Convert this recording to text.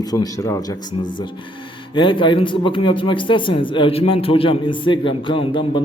Sonuçları alacaksınızdır. Eğer ki ayrıntılı bakım yaptırmak isterseniz Ercüment Hocam Instagram kanalından bana